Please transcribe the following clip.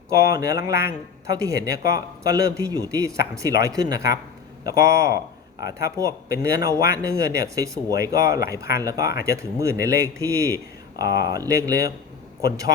ก็เนื้อล่างๆเท่าที่เห็นเนี่ยก็เริ่มที่อยู่ที่ 300-400 ขึ้นนะครับ แล้วก็ถ้าพวกเป็นเนื้อนวะเนื้อเงินเนี่ยสวยๆก็หลายพันแล้วก็อาจจะถึงหมื่นในเลขที่ เลขคนชอบ